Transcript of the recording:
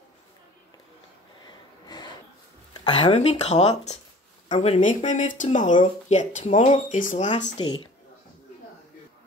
I haven't been caught. I'm going to make my move tomorrow, yet tomorrow is the last day.